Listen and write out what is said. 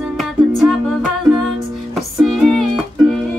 And at the top of our lungs, we sing.